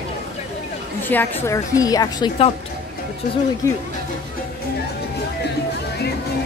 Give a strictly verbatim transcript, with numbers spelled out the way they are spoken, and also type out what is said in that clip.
And she actually, or he actually thumped, which was really cute.